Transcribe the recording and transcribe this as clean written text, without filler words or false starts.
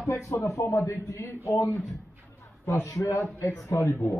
Apex von der Firma DT und das Schwert Excalibur.